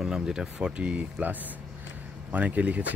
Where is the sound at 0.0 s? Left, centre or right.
Centre.